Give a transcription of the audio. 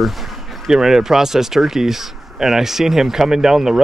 Getting ready to process turkeys, and I seen him coming down the road.